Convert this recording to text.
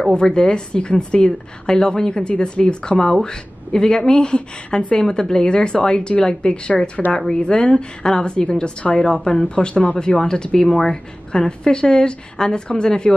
Over this, you can see, I love when you can see the sleeves come out, if you get me. And same with the blazer. So I do like big shirts for that reason, and obviously you can just tie it up and push them up if you want it to be more kind of fitted. And this comes in a few